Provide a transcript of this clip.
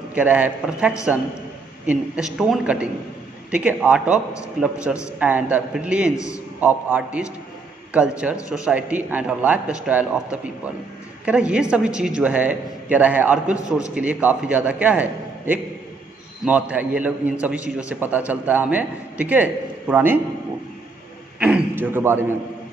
कह रहा है perfection in stone cutting, ठीक है, art of sculptures and the brilliance of artist, culture, society and life style of the people. कह रहा है ये सभी चीज़ जो है, कह रहा है आर्कियोलॉजिकल सोर्स के लिए काफ़ी ज़्यादा क्या है, एक महत्व है। ये लोग इन सभी चीज़ों से पता चलता है हमें, ठीक है, पुराने चीज़ों के बारे में।